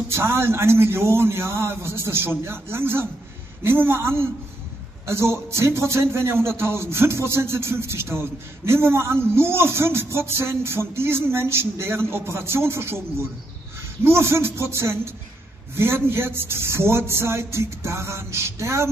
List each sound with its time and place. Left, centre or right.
0.1 s a man's voice: right